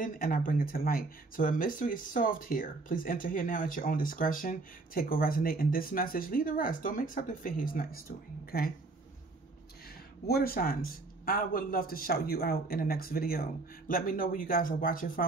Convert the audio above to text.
And I bring it to light. So the mystery is solved here. Please enter here now at your own discretion. Take what resonate in this message. Leave the rest. Don't make something fit here. It's not your story, okay? Water signs. I would love to shout you out in the next video. Let me know where you guys are watching from.